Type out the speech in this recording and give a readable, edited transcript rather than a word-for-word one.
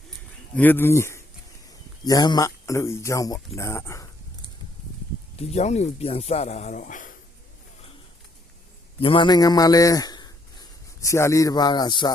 မျိုးသမီးရဟန်းမတို့အကြောင်းပေါ့။ဒါဒီကျောင်းတွေကိုပြန်စတာကတော့မြန်မာနိုင်ငံမှာလဲဆရာလေးတစ်ပါးကစ။